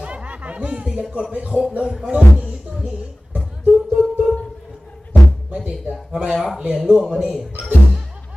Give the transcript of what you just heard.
นี่ตียังกดไม่ครบเลย ตู้หนีตู้หนี ตุ๊ดตุ๊ดตุ๊ด ไม่ติดอ่ะ ทำไมวะ เหรียญล่วงมานี่